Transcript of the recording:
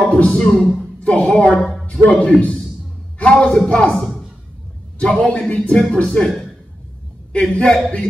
Pursued for hard drug use. How is it possible to only be 10% and yet be